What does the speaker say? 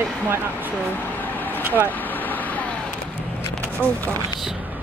My actual. Right. Oh gosh.